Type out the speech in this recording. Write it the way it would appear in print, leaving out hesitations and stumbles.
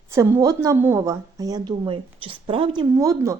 Це модна мова. А я думаю, чи справді модно?